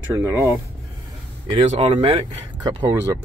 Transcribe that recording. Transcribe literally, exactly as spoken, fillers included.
Turn that off. It is automatic. Cup holders up.